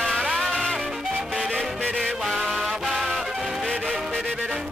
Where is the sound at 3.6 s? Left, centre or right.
Centre.